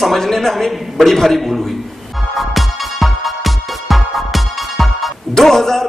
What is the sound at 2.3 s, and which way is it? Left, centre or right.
Music, centre.